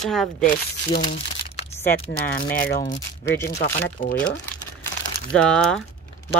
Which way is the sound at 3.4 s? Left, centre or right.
Left.